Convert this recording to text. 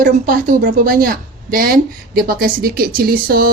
Rempah tu berapa banyak. Then dia pakai sedikit chili sauce.